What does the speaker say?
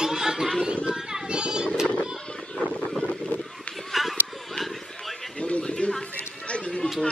What is it?